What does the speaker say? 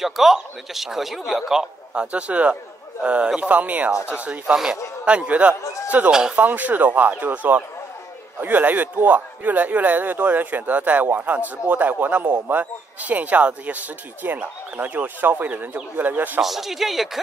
较高，人家可信度比较高。啊，这是一方面啊，这是一方面。那你觉得这种方式的话，就是说越来越多啊，越来越多人选择在网上直播带货，那么我们线下的这些实体店呢，可能就消费的人就越来越少了。实体店也可。